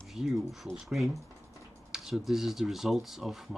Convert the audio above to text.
View full screen. So this is the results of